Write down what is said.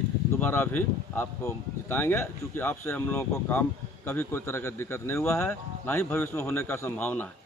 दोबारा भी आपको जिताएंगे, क्योंकि आपसे हम लोगों को काम कभी कोई तरह का दिक्कत नहीं हुआ है, ना ही भविष्य में होने का संभावना है।